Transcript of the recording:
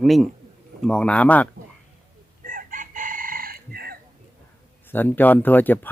นิ่ง หมอกหนามาก สัญจรทัวร์จะ